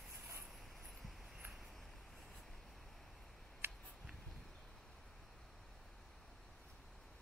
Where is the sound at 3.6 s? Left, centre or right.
Right.